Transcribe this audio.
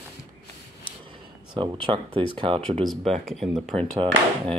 So we'll chuck these cartridges back in the printer.